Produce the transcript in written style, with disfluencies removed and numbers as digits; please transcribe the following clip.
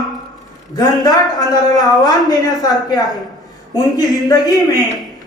घनदाट अंधाराला आव्हान देण्यासारखे आहे. उनकी जिंदगी में.